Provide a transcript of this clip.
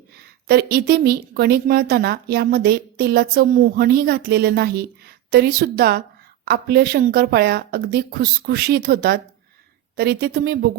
तर इथे मी कणिक मळताना यामध्ये तेलाचं मोहनही घातलेलं नाही, तरीसुद्धा आपल्या शंकरपाळ्या अगदी खुसखुशीत होतात. तर इथे तुम्ही बघू.